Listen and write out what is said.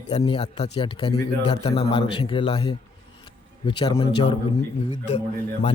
यांनी आत्ताच या ठिकाणी विद्यार्थ्यांना मार्गदर्शन केलेलं आहे. विचारमंचावर विविध.